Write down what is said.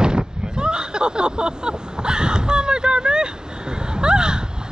Oh my God, babe.